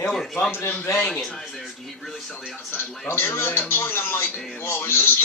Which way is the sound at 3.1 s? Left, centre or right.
Left.